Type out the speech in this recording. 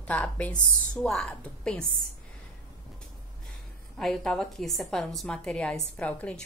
Tá abençoado, pense. Aí eu tava aqui separando os materiais para o cliente.